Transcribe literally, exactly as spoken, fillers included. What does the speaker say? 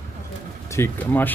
ठीक है, माशा।